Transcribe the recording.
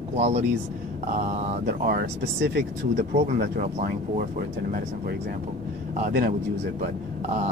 Qualities that are specific to the program that you're applying for internal medicine, for example, then I would use it. But